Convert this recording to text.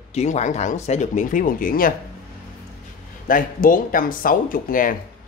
Chuyển khoản thẳng sẽ được miễn phí vận chuyển nha. Đây 460 ngàn.